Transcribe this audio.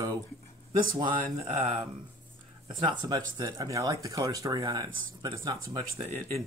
This one, it's not so much that, I mean, I like the color story on it, but it's not so much that it